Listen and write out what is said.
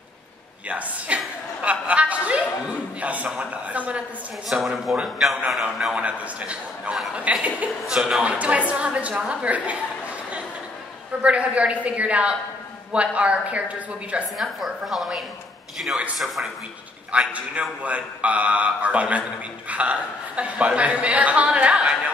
Yes. Actually? Yeah, someone dies. Someone at this table? Someone important? No, no one at this table. No one at this table. So no one important. Do I still have a job? Or Roberto, have you already figured out what our characters will be dressing up for Halloween? You know, it's so funny. I do know what our Spider-Man. going to be. Huh? Spider-Man. They're calling it out. I know.